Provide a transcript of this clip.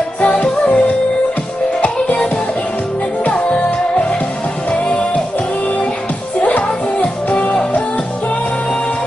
저는 애교도 있는 걸. 매일 지루하지 않게 웃게.